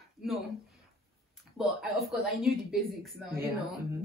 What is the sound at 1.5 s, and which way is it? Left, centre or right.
A woman's voice, centre.